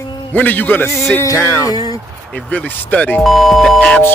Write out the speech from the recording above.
When are you gonna sit down and really study the